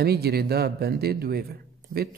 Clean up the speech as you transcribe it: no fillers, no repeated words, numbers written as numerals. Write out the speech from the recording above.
Hemî girêda bendê duwê ve. Vê.